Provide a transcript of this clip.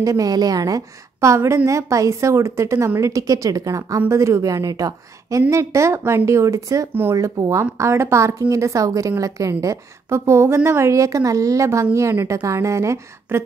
മേലെയാണ്. അപ്പോൾ അവിടുന്ന് പൈസ കൊടുത്തിട്ട് നമ്മൾ ടിക്കറ്റ് എടുക്കണം. 50 രൂപയാണ് കേട്ടോ. എന്നിട്ട് വണ്ടി ഓടിച്ച് മുകളിൽ പോവാം. അവിടെ പാർക്കിങ്ങിന്റെ സൗകര്യങ്ങളൊക്കെ ഉണ്ട്. അപ്പോൾ പോകുന്ന വഴിയൊക്കെ നല്ല ഭംഗിയാണ് കേട്ടോ കാണാൻ.